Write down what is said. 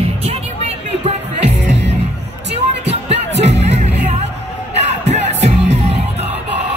Can you make me breakfast? Do you want to come back to America? And piss all the